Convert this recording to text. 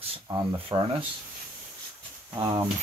On the furnace.